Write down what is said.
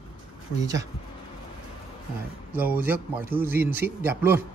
Nhìn chưa? Đấy, dầu giếc mọi thứ zin xịn đẹp luôn.